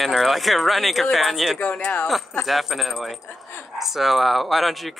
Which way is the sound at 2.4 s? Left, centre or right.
Centre.